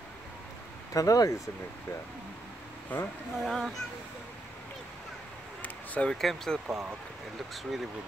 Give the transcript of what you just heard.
ঠান্ডা লাগিছে নি এতিয়া? Huh? So we came to the park. It looks really windy.